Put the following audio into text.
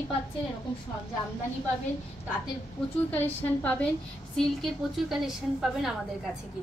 পাচ্ছেন, এরকম জামদানি পাবেন, তাঁতের প্রচুর কালেকশন পাবেন, সিল্কের প্রচুর কালেকশন পাবেন আমাদের কাছে।